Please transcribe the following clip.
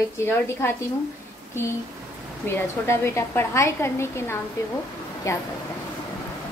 एक चीज़ और दिखाती हूँ कि मेरा छोटा बेटा पढ़ाई करने के नाम पे वो क्या करता है।